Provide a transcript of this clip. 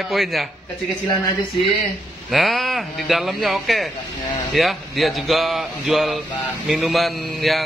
Poinnya. Kecil-kecilan aja sih. Nah, di dalamnya oke. Ya, dia juga jual minuman yang